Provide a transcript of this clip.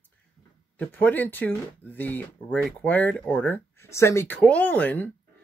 To put into the required order, semicolon.